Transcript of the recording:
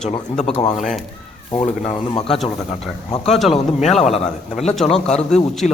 சோளம் இந்த பக்கம் வாங்களேன், உங்களுக்கு நான் வந்து மக்காச்சோளத்தை காட்டுறேன். மக்காச்சோளம் வந்து மேலே வளராது. இந்த வெள்ளைச்சோளம் கருது உச்சியில்.